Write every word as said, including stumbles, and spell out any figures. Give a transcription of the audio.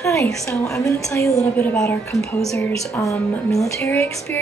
Hi, so I'm going to tell you a little bit about our composer's um, military experience.